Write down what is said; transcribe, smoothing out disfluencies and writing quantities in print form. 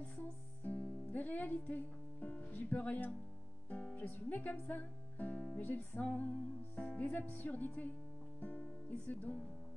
Le sens des réalités, j'y peux rien, je suis née comme ça, mais j'ai le sens des absurdités et ce don.